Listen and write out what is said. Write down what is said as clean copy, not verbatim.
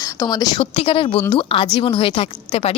তোমাদের সত্যিকারের বন্ধু আজীবন হয়ে থাকতে পারি।